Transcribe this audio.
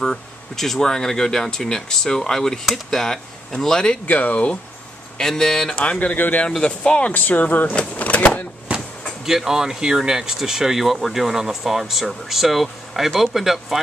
Which is where I'm going to go down to next. So I would hit that and let it go, and then I'm going to go down to the fog server and get on here next to show you what we're doing on the fog server. So I've opened up